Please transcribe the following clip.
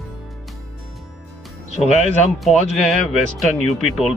So guys, हम पहुंच गए हैं western UP toll.